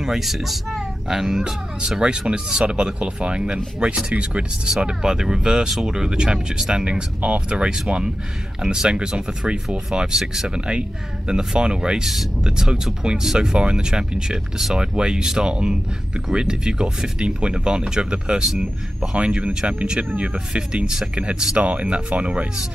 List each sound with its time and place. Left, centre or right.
0.0 s speech: centre; by 22.5 s right